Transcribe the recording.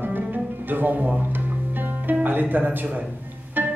Devant moi, à l'état naturel.